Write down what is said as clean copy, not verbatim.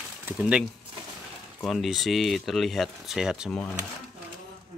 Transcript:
Digunting. Kondisi terlihat sehat semua.